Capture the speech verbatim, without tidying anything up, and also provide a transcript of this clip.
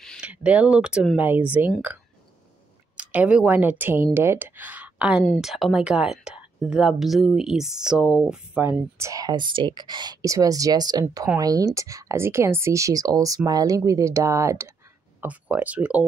They looked amazing. Everyone attended, and oh my god, the blue is so fantastic. It was just on point. As you can see, she's all smiling with her dad. Of course, we all.